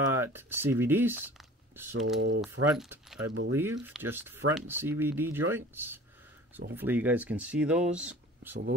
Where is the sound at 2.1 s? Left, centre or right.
Right.